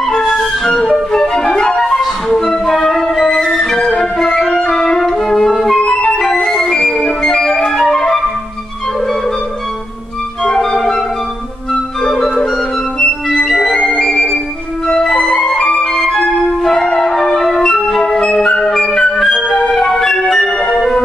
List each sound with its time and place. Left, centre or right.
0.7 s flute: centre
1.9 s music: centre
4.0 s flute: centre
5.8 s music: left
6.3 s music: centre
7.3 s flute: centre
10.4 s music: centre
11.7 s organ: centre
13.0 s music: left
13.5 s music: centre
17.3 s flute: centre
18.6 s music: centre
20.5 s music: left